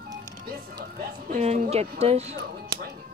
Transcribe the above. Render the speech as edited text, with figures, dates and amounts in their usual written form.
And then get this.